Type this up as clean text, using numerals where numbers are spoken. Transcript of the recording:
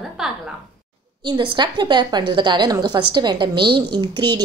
பார்க்கலாம். இந்த scrub prepare பண்ணுறதுக்காக நமக்கு ஃபஸ்ட்டு வேண்ட மெயின் இன்க்ரீடியன்ட்.